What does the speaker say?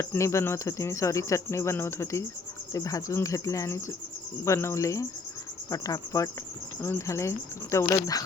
चटणी बनवत होती मी, सॉरी, चटणी बनवत होती. ते भाजून घेतले आणि बनवले पटापट म्हणून झाले तेवढं.